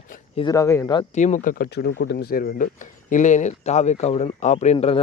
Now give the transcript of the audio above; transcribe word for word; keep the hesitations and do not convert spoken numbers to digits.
எதிராக என்றால் திமுக கட்சியுடன் கூட்டணி சேர வேண்டும், இல்லையெனில் தவெகவுடன் அப்படின்ற.